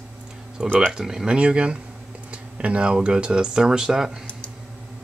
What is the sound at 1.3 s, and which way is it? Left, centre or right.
Speech, right.